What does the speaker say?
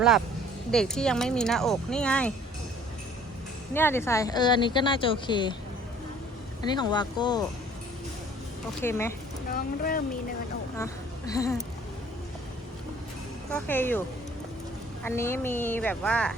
หรับเด็กที่ยังไม่มีหน้าอกนี่ไง เนี่ยดีไซน์เออ อันนี้ก็น่าจะโอเค อันนี้ของวาโก้ โอเคไหม น้องเริ่มมีเนินอก อ่ะ ก็โอเคอยู่ อันนี้มีแบบว่า